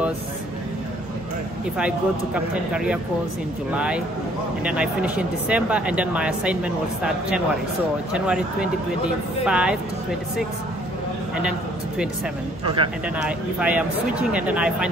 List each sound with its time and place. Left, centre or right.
1.8 s speech: centre
12.6 s speech: centre
13.2 s speech: centre